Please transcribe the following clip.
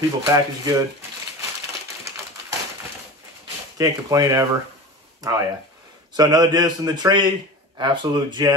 People package good. Can't complain ever. Oh yeah. So another disc in the trade, absolute gem.